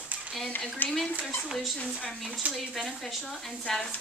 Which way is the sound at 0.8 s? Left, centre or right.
Left.